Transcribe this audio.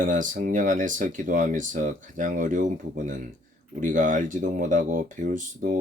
그러나 성령 안에서 기도하면서 가장 어려운 부분은 우리가 알지도 못하고 배울 수도